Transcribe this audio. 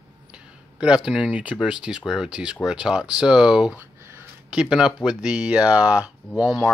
Good afternoon, YouTubers. T-Square here with T-Square Talk. So, keeping up with the Walmart.